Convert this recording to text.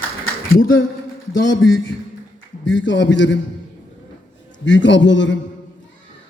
Burada daha büyük, büyük abilerim, büyük ablalarım,